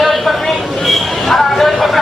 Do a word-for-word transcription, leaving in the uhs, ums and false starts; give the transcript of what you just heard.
দেশব্যাপী সারা দেশব্যাপী।